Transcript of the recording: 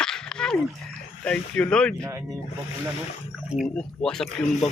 Thank you, Lord. Kinain niya yung babulan, no? Oo, wasak yung bag.